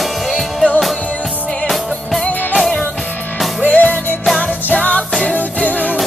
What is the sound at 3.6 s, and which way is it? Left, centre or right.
Music, left.